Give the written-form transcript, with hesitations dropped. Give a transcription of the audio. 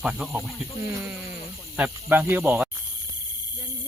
ฟันก็ออกไป อืม แต่บางที่ก็บอกว่า